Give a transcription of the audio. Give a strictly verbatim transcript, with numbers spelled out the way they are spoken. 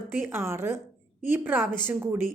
ആറ്. ഈ പ്രാവശ്യം കൂടി.